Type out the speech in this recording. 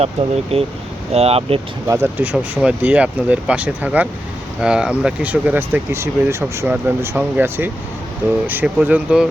আপনাদেরকে আপডেট বাজারটি সবসময় দিয়ে আপনাদের পাশে থাকার। আমরা কৃষকের রাস্তায় কৃষি পেজে সবসময় আপনাদের সঙ্গে আছি। তো সে পর্যন্ত।